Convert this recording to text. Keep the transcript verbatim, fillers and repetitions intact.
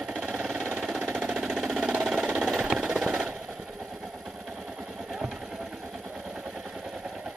(no speech)